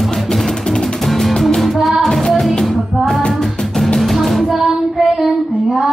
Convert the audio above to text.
Kung babalik ka ba, hanggang kailan kaya?